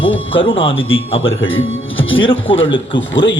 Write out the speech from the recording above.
மு. கருணாநிதி அவர்கள் திருக்குறளுக்கு உரை.